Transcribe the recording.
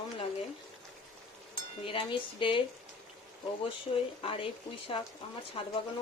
লাগে। নিরামিষ ডে অবশ্যই। আর এই পুঁই শাক আমার ছাদ বাগানেও।